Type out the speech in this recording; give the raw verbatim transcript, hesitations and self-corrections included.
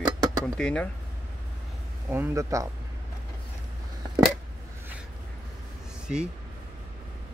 Container on the top. See?